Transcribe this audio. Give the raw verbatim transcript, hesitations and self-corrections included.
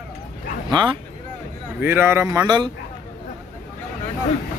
ఆ? వీరారం మండల్.